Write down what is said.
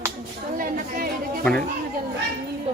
মানে।